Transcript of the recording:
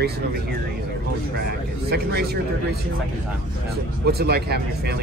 Racing over here, your home track. Second race here, third race here? Second time. Yeah. So what's it like having your family?